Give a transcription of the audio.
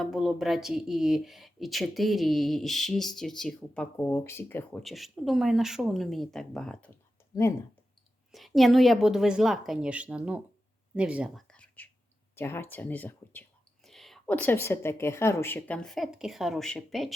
Було брати і 4, і 6 цих упаковок, скільки хочеш. Ну, думаю, на що воно мені так багато надо? Не надо. Ні, ну я б одвезла, звісно, ну не взяла, коротше. Тягатися не захотіла. Оце все таке хороші конфетки, хороше печиво.